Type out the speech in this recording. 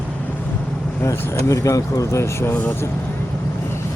Evet, Emirgan Koru'dayız şu anda zaten.